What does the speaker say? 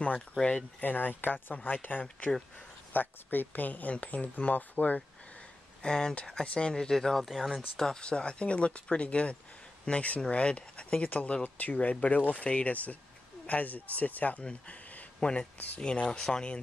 Lexmark red, and I got some high temperature black spray paint and painted the muffler, and I sanded it all down and stuff, so I think it looks pretty good. Nice and red. I think it's a little too red, but it will fade as it sits out and when it's, you know, sunny.